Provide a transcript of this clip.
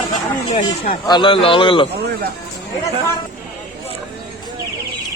আল্লাহ আল্লাহ।